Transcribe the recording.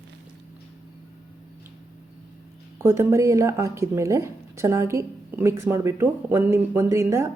ಕೊತ್ತಂಬರಿ ಎಲ್ಲ ಹಾಕಿದ ಮೇಲೆ ಚೆನ್ನಾಗಿ ಮಿಕ್ಸ್ ಮಾಡಿಬಿಟ್ಟು 1ರಿಂದ